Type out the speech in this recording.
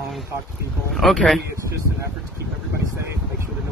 And talk to people. Okay. It's just an effort to keep everybody safe, make sure that